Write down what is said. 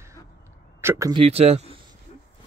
Trip computer.